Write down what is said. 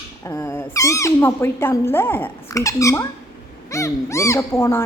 ஸ்வீட்டிமா போயிட்டான்ல, ஸ்வீட்டிமா எங்கே போனான்?